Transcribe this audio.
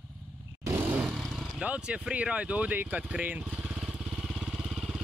Da li će freeride ovdje ikad krenuti?